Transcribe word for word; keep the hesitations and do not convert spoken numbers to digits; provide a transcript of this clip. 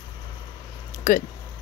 Good.